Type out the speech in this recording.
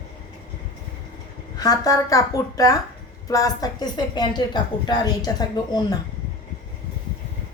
হাতার কাপড়টা প্লাস থাকতেছে প্যান্টের কাপড়টা, আর এইটা থাকবে ওড়না।